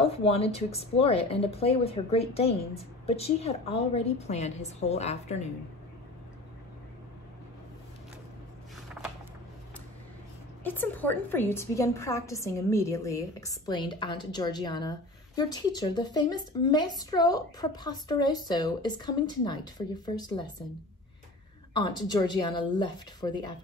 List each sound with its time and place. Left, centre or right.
0.1 s a woman's voice: centre
10.6 s a woman's voice: centre
21.7 s a woman's voice: centre